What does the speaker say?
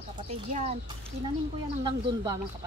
Kapatid yan. Tinanim ko yan hanggang dun ba mga kapatid.